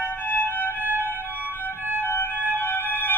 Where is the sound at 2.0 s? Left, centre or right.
Left.